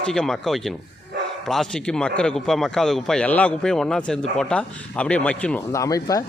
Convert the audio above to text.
பிளாஸ்டிக்கை மக்க வைக்கணும். பிளாஸ்டிக்கு மக்கிற குப்பை, மக்காத குப்பை, எல்லா குப்பையும் ஒன்றா சேர்ந்து போட்டால் அப்படியே மக்கணும். அந்த அமைப்பை.